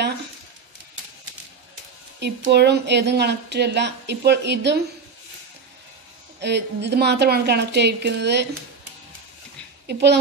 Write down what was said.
ഇപ്പോഴും ഏതും കണക്റ്റഡ് അല്ല. ഇപ്പോൾ ഇത് മാത്രമാണ് കണക്ട് ചെയ്തിരിക്കുന്നത്. ഇപ്പോൾ.